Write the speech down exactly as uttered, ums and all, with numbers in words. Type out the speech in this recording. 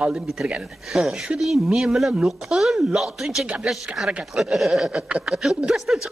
Oldin bitirgan edi. Shu deyin men bilan nuqul lotincha gaplashishga harakat qildi. Uddasidan.